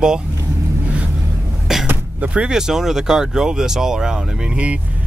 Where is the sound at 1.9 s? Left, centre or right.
Right.